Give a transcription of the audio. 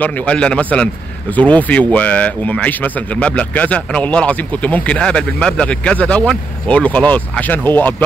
وقال لي أنا مثلا ظروفي وما معيش مثلا غير مبلغ كذا، أنا والله العظيم كنت ممكن اقبل بالمبلغ الكذا دون وأقول له خلاص، عشان هو قدرني.